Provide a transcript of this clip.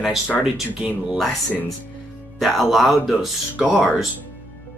And I started to gain lessons that allowed those scars